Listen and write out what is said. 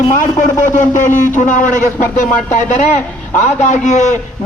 ಮಾಡಿಕೊಡ್ಬೋದು ಅಂತೇಳಿ ಚುನಾವಣೆಗೆ ಸ್ಪರ್ಧೆ ಮಾಡ್ತಾ ಇದ್ದಾರೆ. ಹಾಗಾಗಿ.